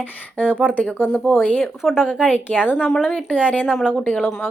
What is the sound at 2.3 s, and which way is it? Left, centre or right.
Speech, left.